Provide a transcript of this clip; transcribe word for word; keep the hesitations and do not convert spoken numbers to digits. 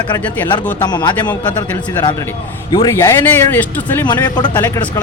College ಅಂತ ಎಲ್ಲರಿಗೂ ತಮ್ಮ ಮಾಧ್ಯಮ ಮುಖಾಂತರ ತಿಳಿಸಿದ್ದಾರೆ ಆಲ್ರೆಡಿ. ಇವರು ಏನೇ ಹೇಳಿ ಎಷ್ಟು ಸಲ ಮನವಿ ಕೊಟ್ಟು ತಲೆ ಕೆಡಿಸ್ಕೊಳ್ಳ.